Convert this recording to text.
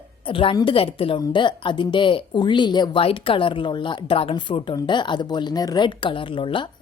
രണ്ട് തരത്തിലുണ്ട്. അതിന്റെ ഉള്ളിൽ വൈറ്റ് കളറിലുള്ള ഡ്രാഗൺ ഫ്രൂട്ട് ഉണ്ട്, അതുപോലെ തന്നെ റെഡ് കളറിലുള്ള.